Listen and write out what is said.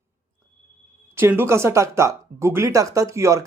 चेंडू कसा टाकतात, गुगली टाकतात की यॉर्कर?